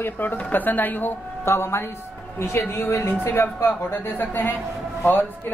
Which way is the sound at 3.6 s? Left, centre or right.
Left.